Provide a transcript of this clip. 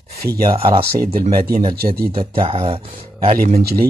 في رصيد المدينة الجديدة تاع علي منجلي.